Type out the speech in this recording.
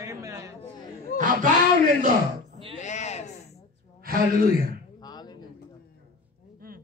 Abound in love. Yes. Hallelujah. Hallelujah.